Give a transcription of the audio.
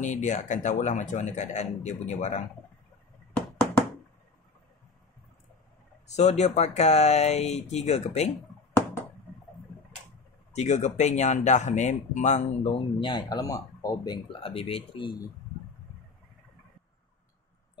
Ni dia akan tahulah macam mana keadaan dia punya barang. So dia pakai 3 keping. 3 keping yang dah memang lonyai. Alamak, power bank pula habis bateri.